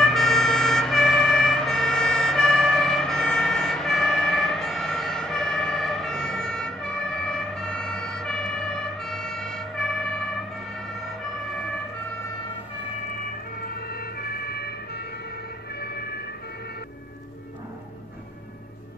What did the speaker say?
(no speech)